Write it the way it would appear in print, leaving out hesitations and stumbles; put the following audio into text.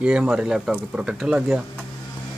ये हमारे लैपटॉप के प्रोटेक्टर लग गया।